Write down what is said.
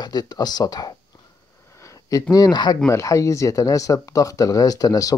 وحدة السطح. 2. حجم الحيز يتناسب ضغط الغاز تناسبا.